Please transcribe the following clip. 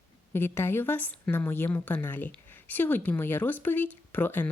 Вітаю вас на моєму каналі. Сьогодні моя розповідь про.